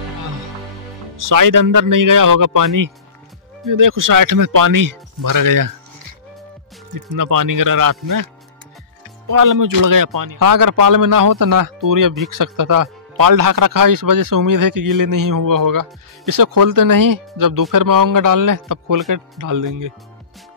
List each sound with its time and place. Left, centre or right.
1.1 s speech: right
6.9 s speech: right
9.3 s speech: right